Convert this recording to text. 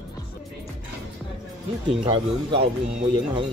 咁電台表奏會唔會影響？